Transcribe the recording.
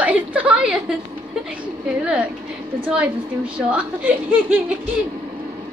His tyres. Hey, look, the tyres are still shot.